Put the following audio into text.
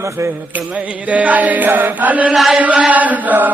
Xeet may ree. Fallu lay wayanto.